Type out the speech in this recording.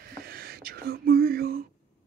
Shut up, Mario.